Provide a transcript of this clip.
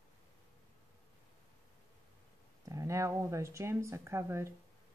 So now all those gems are covered.